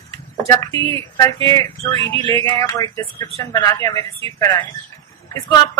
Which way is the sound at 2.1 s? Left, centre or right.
Right.